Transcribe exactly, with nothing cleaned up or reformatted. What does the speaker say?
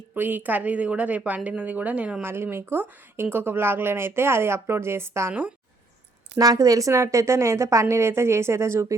ఈ కర్రీది కూడా రేపు వండినది కూడా నేను మళ్ళీ మీకు ఇంకొక వ్లాగ్లోనైతే అది అప్లోడ్ చేస్తాను. నాకు తెలిసినట్టయితే నేనైతే పన్నీర్ అయితే చేసి అయితే చూపి.